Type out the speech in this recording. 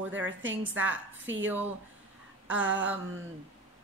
There are things that feel